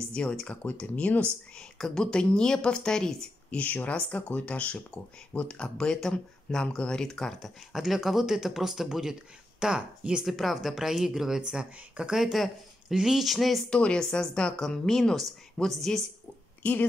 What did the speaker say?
Сделать какой-то минус, как будто не повторить еще раз какую-то ошибку. Вот об этом нам говорит карта. А для кого-то это просто будет та, если правда проигрывается, какая-то личная история со знаком минус, вот здесь или.